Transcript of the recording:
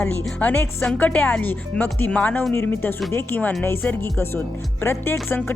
आली, अनेक संकटे आली, मग ती मानवनिर्मित असू दे किंवा नैसर्गिक असोत. प्रत्येक संकट.